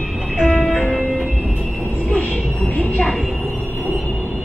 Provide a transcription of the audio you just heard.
Stesen Bukit Jalil.